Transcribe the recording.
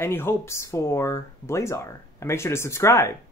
Any hopes for Blazar? And make sure to subscribe.